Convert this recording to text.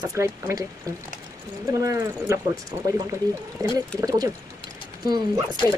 Subscribe, କମେଣ୍ଟରେ। ଗୋଟେ ନୂଆ ବ୍ଲଗ୍ କରୁଛି, କ'ଣ କହିବି, କ'ଣ କହିବି ଜାଣିଲେ, ସେଥିପ୍ରତି କହୁଛି ଆଉ। ସବସ୍କ୍ରାଇବ୍।